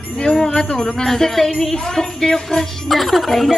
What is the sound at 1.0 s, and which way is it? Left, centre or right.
A woman's voice, centre.